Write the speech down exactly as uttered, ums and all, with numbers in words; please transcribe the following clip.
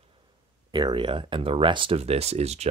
area, and the rest of this is just